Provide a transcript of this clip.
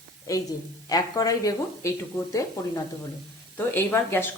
এই যে এক কড়াই বেগুন এইটুকুতে পরিণত হলো। তো এইবার গ্যাস।